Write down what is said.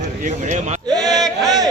एक.